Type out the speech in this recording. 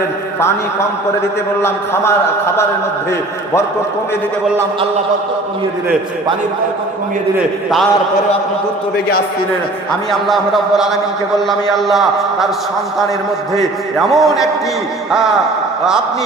পানি কম করে দিতে বললাম, খাবারের মধ্যে বরকত কমিয়ে দিতে বললাম, আল্লাহ বরকত কমিয়ে দিলে, পানির বরকত কমিয়ে দিলে। তারপরে আপনি দ্রুত বেগে আসছিলেন। আমি আল্লাহ রাব্বুল আলামিনকে বললাম, এই আল্লাহ, তার সন্তানের মধ্যে এমন একটি আপনি।